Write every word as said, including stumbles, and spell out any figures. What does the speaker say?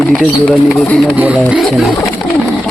দুটো জোড়া নেবে কিনা বলা যাচ্ছে না।